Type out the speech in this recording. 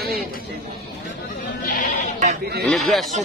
Ini guys.